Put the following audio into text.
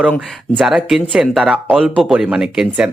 বরং যারা কিনছেন তারা অল্প পরিমাণে কিনছেন।